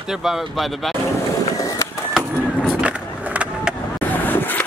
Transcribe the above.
There by the back.